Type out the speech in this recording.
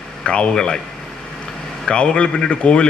കാവുകളായി. കാവുകൾ പിന്നീട് കോവിൽ.